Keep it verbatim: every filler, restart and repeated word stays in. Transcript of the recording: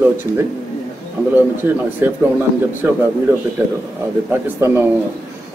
వచ్చింది. అందులో నుంచి నాకు సేఫ్గా ఉన్నానని చెప్పేసి ఒక వీడియో పెట్టారు. అది పాకిస్తాన్.